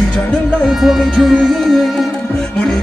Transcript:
Reach on the life for me dream. Money.